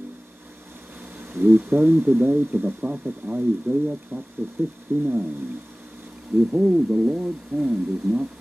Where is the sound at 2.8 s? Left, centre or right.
Right.